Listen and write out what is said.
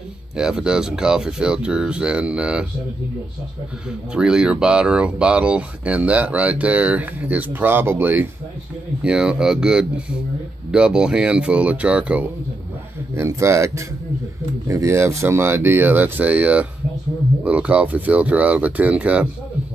Half a dozen coffee filters and 3-liter bottle, and that right there is probably, you know, a good double handful of charcoal. In fact, if you have some idea, that's a little coffee filter out of a tin cup.